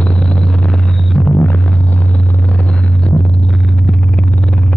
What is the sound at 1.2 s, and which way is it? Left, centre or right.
Music, left.